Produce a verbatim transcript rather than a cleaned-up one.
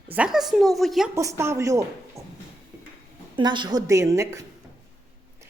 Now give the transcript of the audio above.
Зараз знову я поставлю наш годинник.